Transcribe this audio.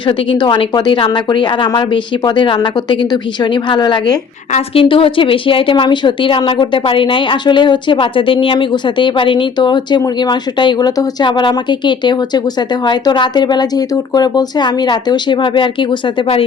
সত্যি কিন্তু অনেক পদেই রান্না করি, আর আমার বেশি পদে রান্না করতে কিন্তু ভীষণই ভালো লাগে। আজ কিন্তু হচ্ছে বেশি আইটেম আমি সত্যিই রান্না করতে পারি নাই। আসলে হচ্ছে বাচ্চাদের নিয়ে আমি গুছাতেই পারিনি। তো হচ্ছে মুরগির মাংসটা এগুলো তো হচ্ছে আবার আমাকে কেটে হচ্ছে গুছাতে হয়। তো রাতের বেলা যেহেতু হুট করে বলছে, আমি রাতেও সেভাবে আর কি গুছাতে পারি।